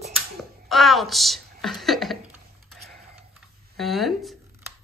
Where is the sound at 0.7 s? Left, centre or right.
Centre.